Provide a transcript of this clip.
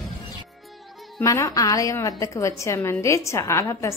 మనం ఆలయం వద్దకు వచ్చామండి. చాలా.